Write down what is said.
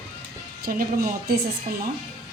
చూడండి, ఇప్పుడు మూత తీసేసుకుందాం.